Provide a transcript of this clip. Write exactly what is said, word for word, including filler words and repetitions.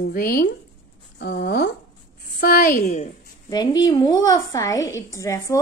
Moving a file. When we move a file, it refers